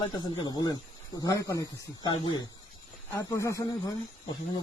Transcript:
পালাইতেছেন কেন বলেন? ভয়ে পালাইতেছি। কার বইয়ে? আর প্রশাসনের ভয়ে। প্রশাসনের।